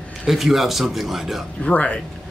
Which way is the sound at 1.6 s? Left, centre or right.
Left.